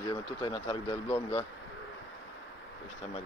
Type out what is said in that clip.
Idziemy tutaj na targ do Elbląga. Coś tam jak